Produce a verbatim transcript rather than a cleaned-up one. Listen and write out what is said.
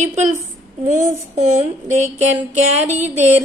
People move home, they can carry their.